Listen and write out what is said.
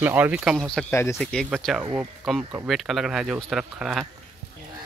और भी कम हो सकता है, जैसे कि एक बच्चा वो कम वेट का लग रहा है जो उस तरफ खड़ा है।